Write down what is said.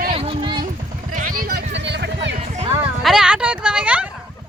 అరే ఆటో ఎక్కుదామేగా.